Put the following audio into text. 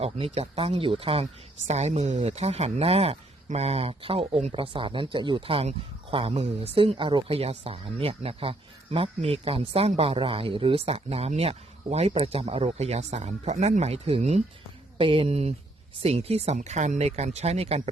ออกนี้จะตั้งอยู่ทางซ้ายมือ ถ้าหันหน้ามาเข้าองค์ปราสาทนั้นจะอยู่ทางขวามือ ซึ่งอโรคยาสารเนี่ยนะคะมักมีการสร้างบารายหรือสระน้ำเนี่ยไว้ประจำอโรคยาสาร เพราะนั่นหมายถึงเป็นสิ่งที่สำคัญในการใช้ในการ